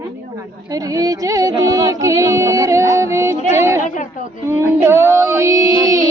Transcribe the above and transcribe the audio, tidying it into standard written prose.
रिझदी खीर विच डोई।